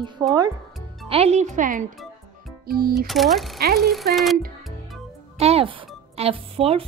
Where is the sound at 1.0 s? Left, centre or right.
Right.